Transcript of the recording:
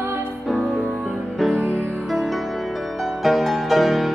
For me.